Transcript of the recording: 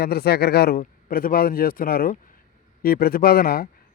చంద్రశేఖర్ గారు ప్రతిపాదన చేస్తున్నారు. ఈ ప్రతిపాదన.